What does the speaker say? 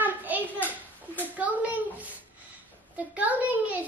Even de koning is.